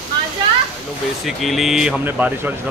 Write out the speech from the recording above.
भाई लोग बेसिकली हमने बारिश वारिश।